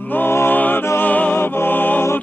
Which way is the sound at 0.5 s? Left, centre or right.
Left.